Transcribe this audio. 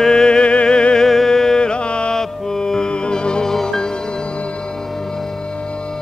La peau.